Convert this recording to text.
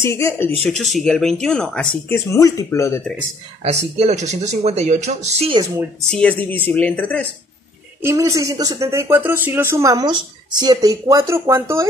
Sigue? El 18 sigue al 21, así que es múltiplo de 3. Así que el 858 sí es divisible entre 3. Y 1674, si lo sumamos, 7 y 4, ¿cuánto es?